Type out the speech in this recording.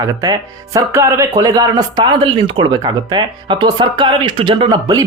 ಸರ್ಕಾರವೇ ಕೊಲೆಗಾರನ ಸ್ಥಾನದಲ್ಲಿ ನಿಂತ್ಕೊಳ್ಬೇಕಾಗತ್ತೆ, ಅಥವಾ ಸರ್ಕಾರವೇ ಇಷ್ಟು ಜನರನ್ನ ಬಲಿ.